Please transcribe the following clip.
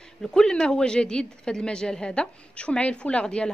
لكل ما هو جديد في هذا المجال هذا. شوفوا معايا الفولاغ ديالها.